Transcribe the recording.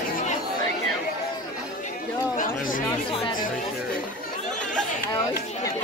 Thank you. No, I forgot that that existed. I always forget.